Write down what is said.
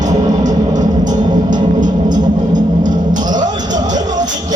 Maharashtra Nirmal Singh.